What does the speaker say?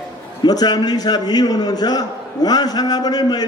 म चामलिङ साहब यहीँ हुनुहुन्छ, उहाँसँग पनि मैले।